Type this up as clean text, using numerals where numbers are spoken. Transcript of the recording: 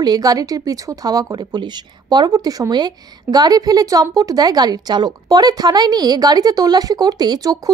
গাড়িটির পিছু ধাওয়া করে পুলিশ। পরবর্তী সময়ে গাড়ি ফেলে চম্পট দেয় গাড়ির চালক। পরে থানায় নিয়ে গাড়িতে তল্লাশি করতে চক্ষু।